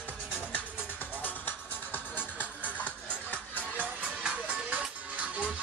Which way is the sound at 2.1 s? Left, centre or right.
Left.